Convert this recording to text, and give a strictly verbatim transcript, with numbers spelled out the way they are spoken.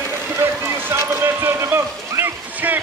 Het gevecht hier samen met de man Nick Scheep.